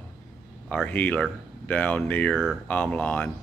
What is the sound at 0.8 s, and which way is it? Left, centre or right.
Speech, left.